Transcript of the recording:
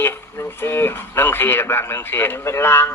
14 14 หลักๆ 14 อันนี้เป็นล่าง